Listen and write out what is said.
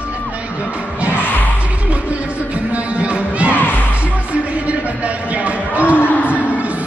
않나요? 지키지 못할 약속했나요? 시원스레 해결을 받나요?